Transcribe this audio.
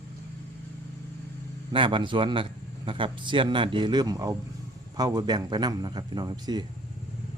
หน้าบันสวนนะครับเซียนหน้าดีลืมเอา power bank ไปนำนะครับพี่น้อง FC.